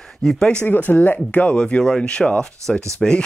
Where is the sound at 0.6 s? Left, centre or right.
Left.